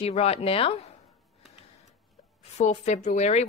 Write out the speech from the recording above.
Right now for February.